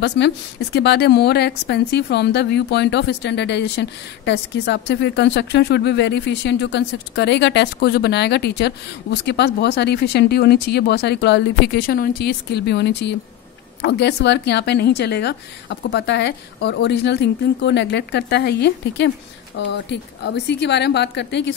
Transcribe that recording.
में। इसके बाद है more expensive from the view point of standardization test के हिसाब से। फिर construction should be very efficient, जो कंस्ट्रक्ट करेगा टेस्ट को, जो बनाएगा टीचर, उसके पास बहुत सारी एफिशिएंटी होनी चाहिए, बहुत सारी क्वालिफिकेशन होनी चाहिए, स्किल भी होनी चाहिए। और गेस वर्क यहाँ पे नहीं चलेगा, आपको पता है। और ओरिजिनल थिंकिंग को नेग्लेक्ट करता है ये, ठीक है। और ठीक, अब इसी के बारे में बात करते हैं कि।